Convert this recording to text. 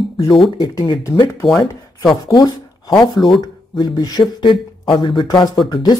Load acting at the midpoint, so of course half load will be shifted or will be transferred to this.